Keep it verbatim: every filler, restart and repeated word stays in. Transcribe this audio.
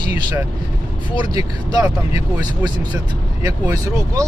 Свіжіше. Фордік, да, там якогось вісімдесят якогось року, але.